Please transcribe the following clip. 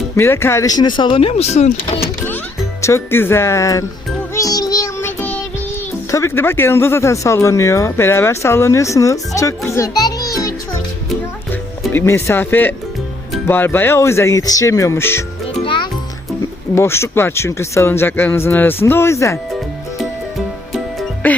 Mira, kardeşinle sallanıyor musun? Çok güzel. Bu benim yanıma gelebilir. Tabii ki de, bak yanında zaten sallanıyor. Beraber sallanıyorsunuz. Çok güzel. Neden iyi çalışmıyor? Bir mesafe var bayağı, o yüzden yetişemiyormuş. Neden? Boşluk var çünkü salıncaklarınızın arasında, o yüzden.